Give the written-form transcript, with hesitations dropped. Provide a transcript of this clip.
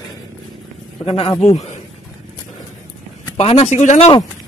Terkena abu. Panas iku Cano.